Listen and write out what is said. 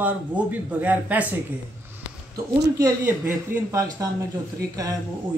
और वो भी बगैर पैसे के, तो उनके लिए बेहतरीन पाकिस्तान में जो तरीका है वो।